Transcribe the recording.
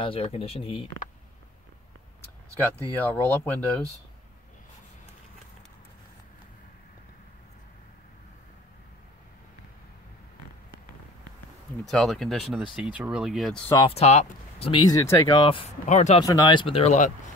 Has air conditioned heat. It's got the roll-up windows. You can tell the condition of the seats are really good. Soft top. It's gonna be easy to take off. Hard tops are nice, but they're a lot